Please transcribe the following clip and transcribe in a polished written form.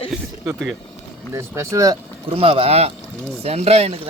குத்துங்க. இந்த ஸ்பெஷல் குருமாவா சென்ட்ராயனுக்கு.